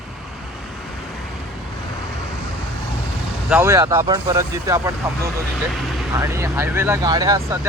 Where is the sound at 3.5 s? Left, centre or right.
Centre.